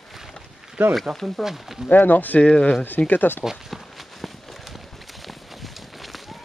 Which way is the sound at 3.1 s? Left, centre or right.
Left.